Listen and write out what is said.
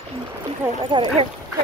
Okay, I got it. Here.